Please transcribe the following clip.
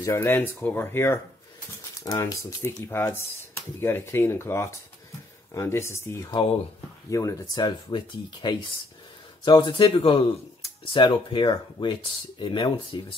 Your lens cover here and some sticky pads. You get a cleaning cloth, and this is the whole unit itself with the case. So it's a typical setup here with a mount. You have a